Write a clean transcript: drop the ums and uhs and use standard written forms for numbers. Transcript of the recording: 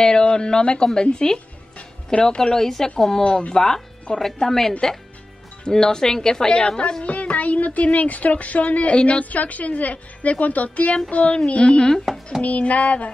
Pero no me convencí. Creo que lo hice como va correctamente. No sé en qué fallamos. Pero también ahí no tiene instrucciones de cuánto tiempo ni nada.